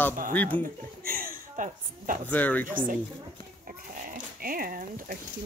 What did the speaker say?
Reboot. That's very cool. Okay, and a